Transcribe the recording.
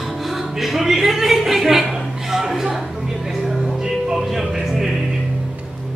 देखोगी? नहीं नहीं नहीं। तुम ये पैसे रखो। जी बाबूजी, हम पैसे ले लेंगे।